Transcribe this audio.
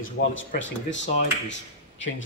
While it's pressing this side, is change.